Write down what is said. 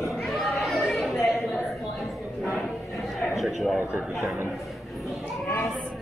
Church of Albuquerque Chairman. Yes.